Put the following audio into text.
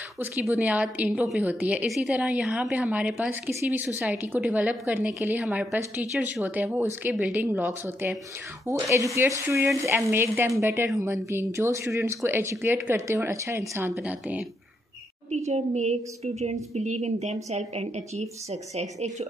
उसकी बुनियाद ईंटों पे होती है। इसी तरह यहाँ पे हमारे पास किसी भी सोसाइटी को डेवलप करने के लिए हमारे पास टीचर्स जो होते हैं, वो उसके बिल्डिंग ब्लॉक्स होते हैं। वो educate students and make them better human being, जो स्टूडेंट्स को एजुकेट करते हैं और अच्छा इंसान बनाते हैं। Teacher make students believe in themself and achieve success। एक जो